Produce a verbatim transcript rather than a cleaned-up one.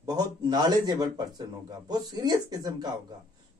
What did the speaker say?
बहुत knowledgeable person होगा, बहुत सीरियस किस्म का होगा।